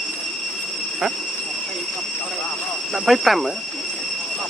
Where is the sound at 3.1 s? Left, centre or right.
Centre.